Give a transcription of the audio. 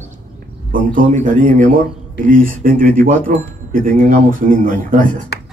Con todo mi cariño y mi amor, feliz 2024, que tengamos un lindo año. Gracias.